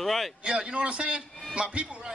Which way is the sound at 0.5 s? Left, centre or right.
Right.